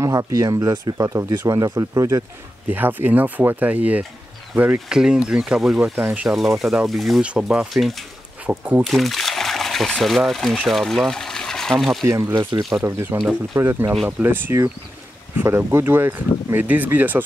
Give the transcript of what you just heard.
I'm happy and blessed to be part of this wonderful project. They have enough water here, very clean drinkable water, inshallah. Water that will be used for bathing, for cooking, for salat, inshallah. I'm happy and blessed to be part of this wonderful project. May Allah bless you for the good work. May this be the source.